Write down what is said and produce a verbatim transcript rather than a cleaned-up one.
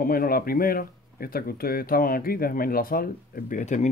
O menos la primera, esta que ustedes estaban aquí, déjenme enlazar, este.